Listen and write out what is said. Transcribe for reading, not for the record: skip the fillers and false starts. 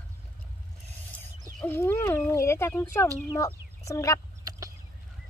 นี่เลยจ้ะคุณผู้ชมเหมาะสำหรับ